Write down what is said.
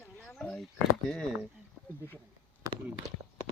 ఇక్కడికి.